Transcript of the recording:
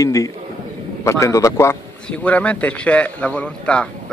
Quindi, partendo da qua? Sicuramente c'è la volontà.